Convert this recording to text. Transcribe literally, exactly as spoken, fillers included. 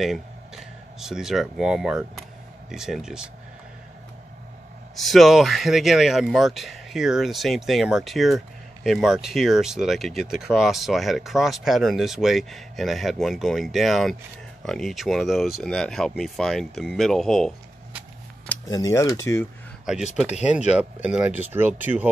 Same. So these are at Walmart, these hinges. So, and again, I marked here the same thing. I marked here and marked here so that I could get the cross. So I had a cross pattern this way, and I had one going down on each one of those, and that helped me find the middle hole. And the other two, I just put the hinge up, and then I just drilled two holes.